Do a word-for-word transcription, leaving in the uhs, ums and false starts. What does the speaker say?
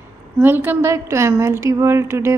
Welcome back to M L T World. Today.